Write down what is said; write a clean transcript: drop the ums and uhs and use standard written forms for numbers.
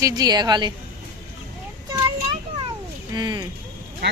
चीज ही है खाली।